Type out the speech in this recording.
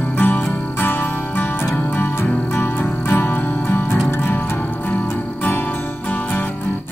(no speech)